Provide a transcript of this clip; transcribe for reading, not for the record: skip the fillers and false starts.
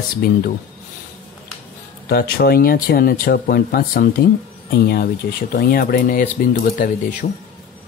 બિંદુ. તો આ 6 અહીંયા છે અને 6.5 સમથિંગ અહીંયા આવી જશે. તો અહીંયા આપણે એને એસ બિંદુ બતાવી દઈશું.